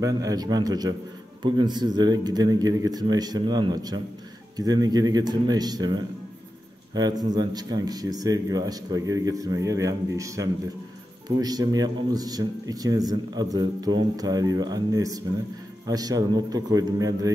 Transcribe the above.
Ben Ercüment Hoca. Bugün sizlere gideni geri getirme işlemini anlatacağım. Gideni geri getirme işlemi hayatınızdan çıkan kişiyi sevgi ve aşkla geri getirmeye yarayan bir işlemdir. Bu işlemi yapmamız için ikinizin adı, doğum tarihi ve anne ismini aşağıda nokta koyduğum yerlere